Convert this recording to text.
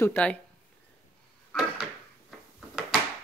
Tutaj.